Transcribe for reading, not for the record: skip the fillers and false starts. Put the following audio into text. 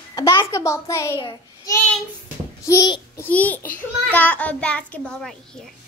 A basketball player. Jinx. He got a basketball right here.